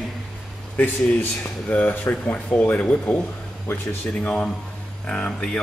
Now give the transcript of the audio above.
This is the 3.4 litre Whipple, which is sitting on the